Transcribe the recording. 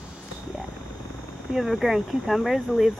Yeah. If you've ever grown cucumbers, the leaves